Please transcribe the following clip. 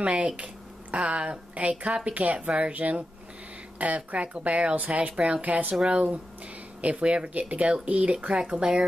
Make a copycat version of Cracker Barrel's Hashbrown casserole. If we ever get to go eat at Cracker Barrel.